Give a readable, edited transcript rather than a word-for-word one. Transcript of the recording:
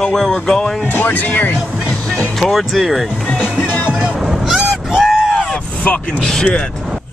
Know where we're going? Towards Erie. Towards Erie. Oh, fucking shit.